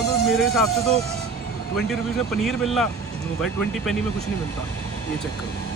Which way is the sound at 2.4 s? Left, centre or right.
Centre.